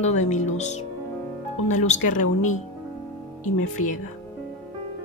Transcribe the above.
De mi luz, una luz que reuní y me friega.